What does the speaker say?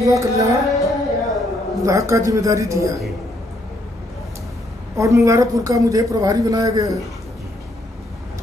युवा कल्याण विभाग का जिम्मेदारी दिया है और मुबारकपुर का मुझे प्रभारी बनाया गया है।